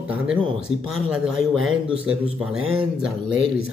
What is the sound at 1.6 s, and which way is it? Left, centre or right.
Speech, right.